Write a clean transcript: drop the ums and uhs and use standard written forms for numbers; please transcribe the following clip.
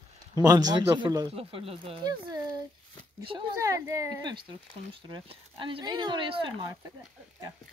Mancınıkla fırladı. Fırladı. Yazık. Çok Bir şey olmaz. güzeldi. Gitmemiştir o, tutunmuştur oraya. Anneciğim, elini oraya sürme artık. Gel.